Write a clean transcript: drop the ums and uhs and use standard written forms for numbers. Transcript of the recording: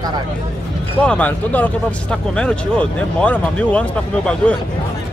Porra, mano, toda hora que você tá comendo, tio, demora, mano, mil anos pra comer o bagulho.